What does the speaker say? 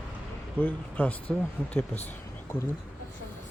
Bu pasti, bu tepasi. Ko'rdingiz?